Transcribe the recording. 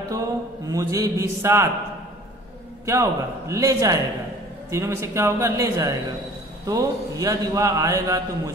तो मुझे भी साथ क्या होगा, ले जाएगा। तीनों में से क्या होगा, ले जाएगा। तो यदि वह आएगा तो मुझे।